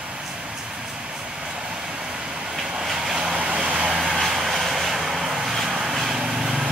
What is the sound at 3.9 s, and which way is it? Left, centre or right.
Vehicle, centre.